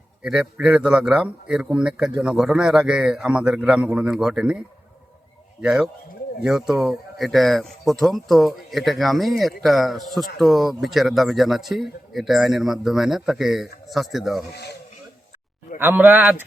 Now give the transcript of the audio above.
এটা পিঠালিতলা গ্রাম, এরকম নেক্কারজনক ঘটনা এর আগে আমাদের গ্রামে কোনোদিন ঘটেনি। যাই হোক, যেহেতু এটা প্রথম, তো এটাকে আমি একটা সুষ্ঠু বিচারের দাবি জানাচ্ছি। এটা আইনের মাধ্যমে এনে তাকে শাস্তি দেওয়া হোক। আমরা আজ।